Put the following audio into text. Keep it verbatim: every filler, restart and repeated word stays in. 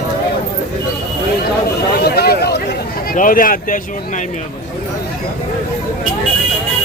जाऊ द्या, त्या शेवट नाही मिळत.